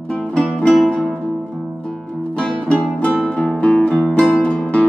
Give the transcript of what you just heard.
(no speech)